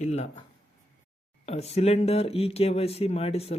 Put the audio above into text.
ಇಲ್ಲ. Cylinder eKYC ಮಾಡಿಸಲು.